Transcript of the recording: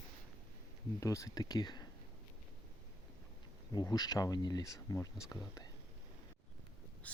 Досить таки в гущавині ліс, можна сказати.